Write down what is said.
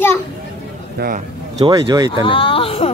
હા, જોઈ જોઈ તને.